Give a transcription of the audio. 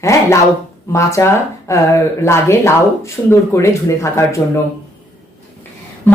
হ্যাঁ, লাউ মাচা লাগে লাউ সুন্দর করে ঝুলে থাকার জন্য।